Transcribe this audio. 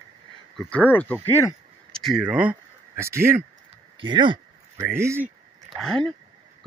Good girls, go get him. Let's get him. Let's get him. Get him. Where is he? Find him.